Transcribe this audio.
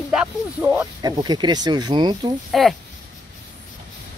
Dá pros outros. É porque cresceu junto. É.